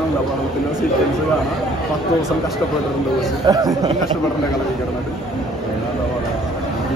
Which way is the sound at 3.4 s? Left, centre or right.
Centre.